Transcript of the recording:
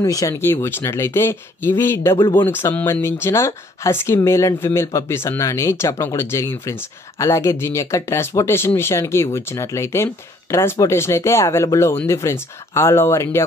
విషయానికి వచ్చినట్లయితే ఇవి డబుల్ బోన్కి సంబంధించిన husky male and female puppies అన్న అని చెప్పడం కూడా జరిగింది ఫ్రెండ్స్. అలాగే దీని యొక్క ట్రాన్స్పోర్టేషన్ విషయానికి వచ్చినట్లయితే ట్రాన్స్పోర్టేషన్ అయితే అవైలబుల్లో ఉంది friends. All over India.